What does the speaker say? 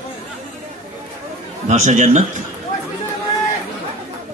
ভাষা জান্নাত।